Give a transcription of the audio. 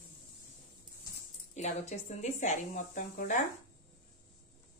ఇలాగొచ్చేస్తుంది శారీ మొత్తం కూడా.